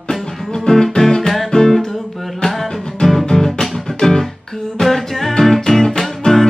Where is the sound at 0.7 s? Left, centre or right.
Left.